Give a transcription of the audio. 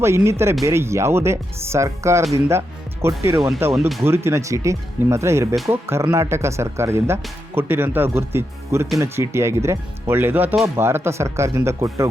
ಇನ್ನಿತರೆ ಬೇರೆ ಯಾವುದೇ ಸರ್ಕಾರದಿಂದ ಕೊಟ್ಟಿರುವಂಥ ಒಂದು ಗುರುತಿನ ಚೀಟಿ ನಿಮ್ಮ ಹತ್ರ ಇರಬೇಕು. ಕರ್ನಾಟಕ ಸರ್ಕಾರದಿಂದ ಕೊಟ್ಟಿರುವಂಥ ಗುರುತಿನ ಚೀಟಿಯಾಗಿದ್ದರೆ ಒಳ್ಳೆಯದು, ಅಥವಾ ಭಾರತ ಸರ್ಕಾರದಿಂದ ಕೊಟ್ಟಿರೋ.